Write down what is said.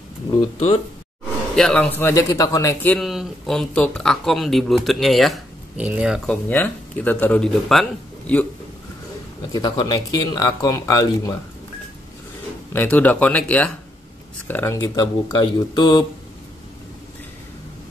Bluetooth. Ya, langsung aja kita konekin untuk Acom di Bluetoothnya ya. Ini Acomnya, kita taruh di depan. Yuk. Nah, kita konekin Acom A5. Nah, itu udah connect ya. Sekarang kita buka YouTube.